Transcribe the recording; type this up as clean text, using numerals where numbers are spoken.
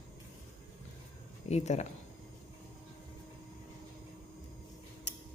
ಈ ಥರ.